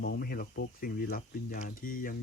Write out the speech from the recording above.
มองไม่เห็นหรอกพวกสิ่งลี้ลับวิญญาณที่ยัง